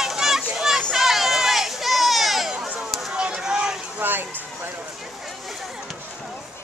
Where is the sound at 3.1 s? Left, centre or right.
Centre.